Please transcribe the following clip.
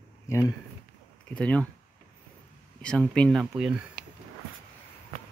Yan. Kita nyo? Isang pin lang po yan.